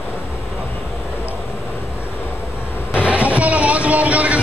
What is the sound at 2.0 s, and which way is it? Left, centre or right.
Vehicle, left.